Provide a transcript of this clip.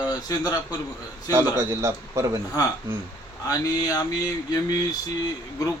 सेंद्रा. तालुका जिल्हा परभणी. हां. आणि आम्ही MEC group.